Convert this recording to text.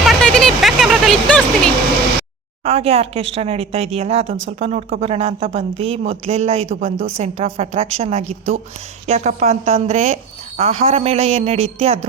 ಮಾಡ್ತಾ ಇದ್ದೀನಿ, ಬ್ಯಾಕ್ ಕ್ಯಾಮ್ರಾದಲ್ಲಿ ತೋರಿಸ್ತೀನಿ. ಹಾಗೆ ಆರ್ಕೆಸ್ಟ್ರಾ ನಡೀತಾ ಇದೆಯಲ್ಲ, ಅದೊಂದು ಸ್ವಲ್ಪ ನೋಡ್ಕೊಬರೋಣ ಅಂತ ಬಂದ್ವಿ. ಮೊದಲೆಲ್ಲ ಇದು ಬಂದು centre of attraction ಆಗಿತ್ತು. ಯಾಕಪ್ಪ ಅಂತಂದರೆ ಆಹಾರ ಮೇಳ ಏನು ನಡೆಯುತ್ತೆ ಅದ್ರ.